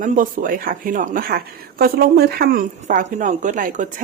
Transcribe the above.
มันบ่สวยค่ะพี่น้องเนาะค่ะ ก็จะลงมือทำ ฝากพี่น้องกดไลค์กดแช